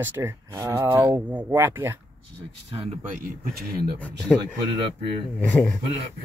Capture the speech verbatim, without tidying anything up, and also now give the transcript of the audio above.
Mister. I'll whap you. She's like, it's time to bite you. Put your hand up. She's like, put it up here. Put it up here.